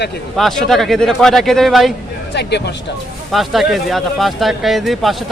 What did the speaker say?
500 টাকা কেজি। এটা কয়টা কেজি ভাই? 4টে 5টা। 5টা কেজি। আচ্ছা, 5টা কেজি 500।